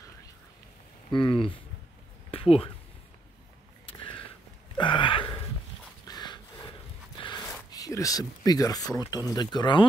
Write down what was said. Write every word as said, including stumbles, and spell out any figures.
Mm. Phew. Ah. Here is a bigger fruit on the ground.